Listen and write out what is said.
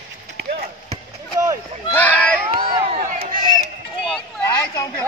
Đấy, trong việc.